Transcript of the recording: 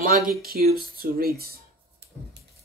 Maggi cubes to it.